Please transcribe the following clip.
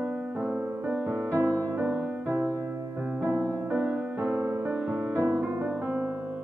(no speech)